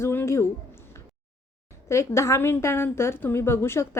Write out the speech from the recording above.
शिजवून घेऊ. तर एक 10 मिनिटानंतर तुम्ही बघू शकता.